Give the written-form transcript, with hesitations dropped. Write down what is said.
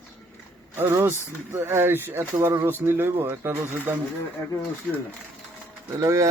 রোজ এত বড় রোজ নিলে হইব? একটা রোজের দাম। একটা রোজ। তাহলে ওই।